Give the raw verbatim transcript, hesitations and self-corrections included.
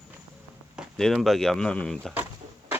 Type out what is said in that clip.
내륜박이 암놈입니다.